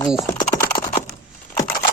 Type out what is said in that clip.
Вух.